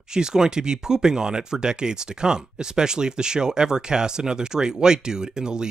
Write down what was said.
She's going to be pooping on it for decades to come, especially if the show ever casts another straight white dude in the lead.